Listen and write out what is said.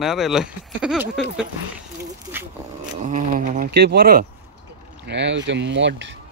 यसलाई। केही पर्यो? ए, त्यो मड।